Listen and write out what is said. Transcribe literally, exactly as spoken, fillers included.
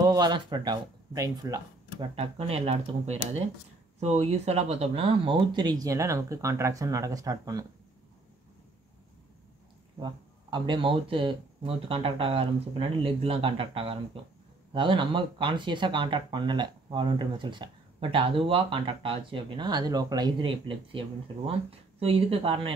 ஸ்லோவாக தான் ஸ்ப்ரெட் ஆகும் பிரெயின் ஃபுல்லாக. இப்போ டக்குன்னு எல்லா இடத்துக்கும் போயிடாது. ஸோ யூஸ்வலாக பார்த்தோம்னா மவுத் ரீஜியனில் நமக்கு கான்ட்ராக்ஷன் நடக்க ஸ்டார்ட் பண்ணும். ஓகேவா? அப்படியே மவுத்து மவுத்து கான்ட்ராக்ட் ஆக ஆரம்பிச்ச பின்னாடி லெக்லாம் கான்ட்ராக்ட் ஆக ஆரம்பிக்கும். அதாவது நம்ம கான்சியஸாக கான்ட்ராக்ட் பண்ணலை வாலண்டரி மசில்ஸை, பட் அதுவாக கான்ட்ராக்ட் ஆச்சு அப்படின்னா அது லோக்கலைஸ்டு எபிலெப்சி அப்படின்னு சொல்லுவோம். ஸோ இதுக்கு காரணம்.